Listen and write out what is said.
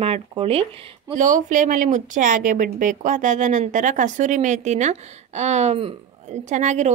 ಮಾಡ್ಕೊಳ್ಳಿ. ಲೋ ಫ್ಲೇಮಲ್ಲಿ ಮುಚ್ಚಿ ಹಾಗೆ ಬಿಡಬೇಕು. ಅದಾದ ನಂತರ ಕಸೂರಿ ಮೇಥಿನ ಚೆನ್ನಾಗಿ.